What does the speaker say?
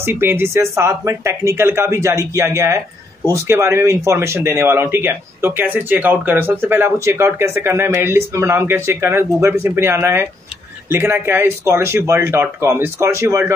Pages है, साथ में टेक्निकल का भी जारी किया गया है, उसके बारे में भी इंफॉर्मेशन देने वाला हूँ। ठीक है, तो कैसे चेकआउट करें, सबसे पहले आपको चेकआउट कैसे करना है, मेरिट लिस्ट में नाम कैसे चेक करना है, गूगल पे सिंपली आना है, लिखना क्या है scholarshipworld.com।